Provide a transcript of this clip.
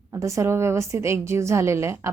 आता सर्व व्यवस्थित एकजीव झालेलं आहे.